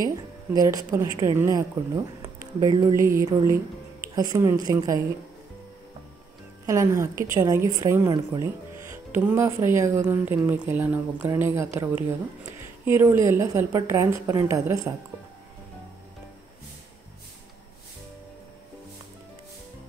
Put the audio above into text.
1-2 ಸ್ಪೂನಷ್ಟು ಎಣ್ಣೆ ಹಾಕ್ಕೊಂಡು ಬೆಳ್ಳುಳ್ಳಿ, ಈರುಳ್ಳಿ, ಹಸಿಮೆಣಸಿನ್ಕಾಯಿ ಎಲ್ಲನೂ ಹಾಕಿ ಚೆನ್ನಾಗಿ ಫ್ರೈ ಮಾಡ್ಕೊಳ್ಳಿ. ತುಂಬ ಫ್ರೈ ಆಗೋದನ್ನು ತಿನ್ನಬೇಕಿಲ್ಲ, ನಾವು ಒಗ್ಗರಣೆಗೆ ಆ ಥರ ಹುರಿಯೋದು. ಈರುಳ್ಳಿ ಎಲ್ಲ ಸ್ವಲ್ಪ ಟ್ರಾನ್ಸ್ಪರೆಂಟ್ ಆದರೆ ಸಾಕು.